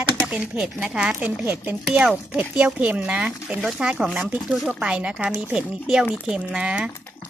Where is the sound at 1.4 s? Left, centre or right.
Right.